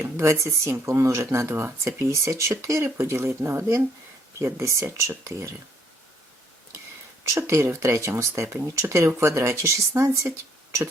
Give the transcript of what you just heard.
27 помножити на 2 – це 54, поділити на 1 – 54. 4 в третьому степені, 4 в квадраті – 16,